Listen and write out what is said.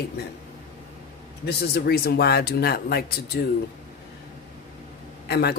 This is the reason why I do not like to do, am I